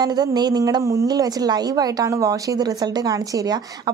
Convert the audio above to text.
ഞാനിത് നിങ്ങളുടെ മുന്നിൽ വെച്ച് ലൈവായിട്ടാണ് വാഷ് ചെയ്ത് റിസൾട്ട് കാണിച്ചു തരിക.